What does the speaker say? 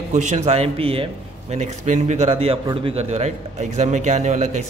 Questions IMP है, मैंने explain भी करा दिया, अपलोड भी कर दिया, राइट। एग्जाम में क्या आने वाला, कैसे।